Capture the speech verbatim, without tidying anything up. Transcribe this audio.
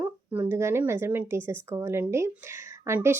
ముందుగానే మెజర్మెంట్ తీసేసుకోవాలండి. అంటే.